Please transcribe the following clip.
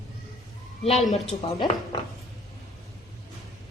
લાલ મરચું પાવડર.